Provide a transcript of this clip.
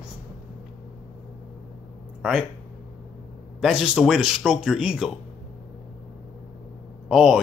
Right? That's just a way to stroke your ego. Oh,